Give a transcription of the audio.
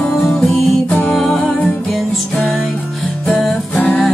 Holy bargain strike the